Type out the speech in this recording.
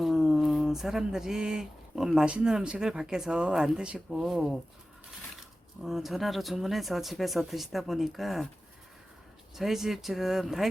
사람들이 맛있는 음식을 밖에서 안 드시고 전화로 주문해서 집에서 드시다 보니까 저희 집 지금 다.